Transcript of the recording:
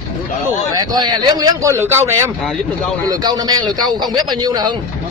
Mẹ coi liếng liếng coi lưỡi câu này em. À, dính lưỡi câu nè. Lưỡi câu nó mang lưỡi câu không biết bao nhiêu nè Hưng.